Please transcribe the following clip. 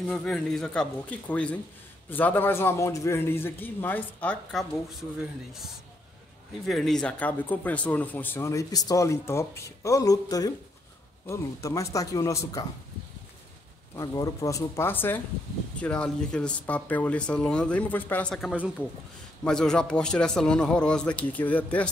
Meu verniz acabou. Que coisa, hein? Precisava dar mais uma mão de verniz aqui, mas acabou o seu verniz. E verniz acaba, e compressor não funciona, e pistola entope. Ô luta, viu? Ô luta, mas tá aqui o nosso carro. Agora o próximo passo é tirar ali aqueles papel ali, essa lona daí, mas vou esperar secar mais um pouco. Mas eu já posso tirar essa lona horrorosa daqui, que eu detesto.